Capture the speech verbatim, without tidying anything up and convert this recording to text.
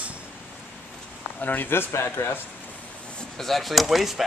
Underneath this backrest is actually a waist